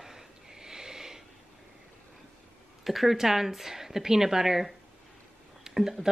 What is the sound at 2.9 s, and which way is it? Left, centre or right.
Speech, centre.